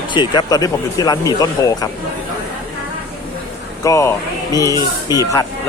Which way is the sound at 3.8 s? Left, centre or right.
Centre.